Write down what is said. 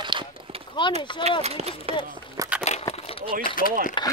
Connor, shut up. You're just pissed. Oh, he's gone.